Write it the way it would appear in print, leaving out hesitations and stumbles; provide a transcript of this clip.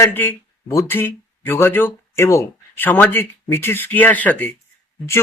বুদ্ধি, যোগাযোগ এবং সামাজিক মিথস্ক্রিয়ার সাথে।